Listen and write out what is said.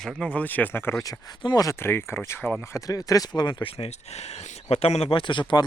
Ну, величезна, коротше. Ну, може, три, коротше, хай ладно, хай три, 3,5 точно є. От там воно, бачите, вже падло.